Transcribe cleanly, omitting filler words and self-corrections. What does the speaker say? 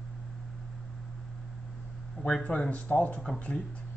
Wait for the install to complete.